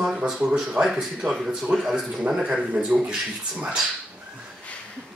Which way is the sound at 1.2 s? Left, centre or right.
Centre.